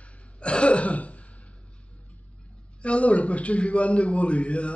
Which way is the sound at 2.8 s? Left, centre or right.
Left.